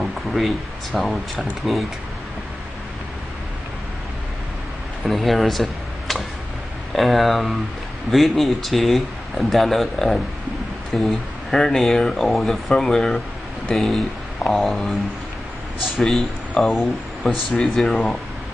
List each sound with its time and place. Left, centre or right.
0.0 s a sound: centre
0.9 s speech: centre
5.0 s speech: centre
17.8 s speech: centre